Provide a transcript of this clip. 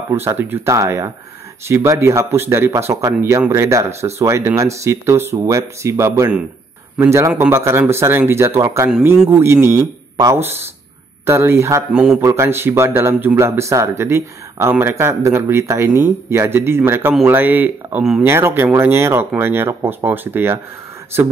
Juta ya. Shiba dihapus dari pasokan yang beredar sesuai dengan situs web Shiba Burn. Menjelang pembakaran besar yang dijadwalkan minggu ini, Paus terlihat mengumpulkan Shiba dalam jumlah besar. Jadi mereka dengar berita ini ya, jadi mereka mulai nyerok ya, mulai nyerok paus-paus itu ya.